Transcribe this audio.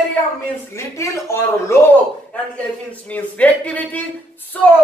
Means little or low and affins means reactivity. So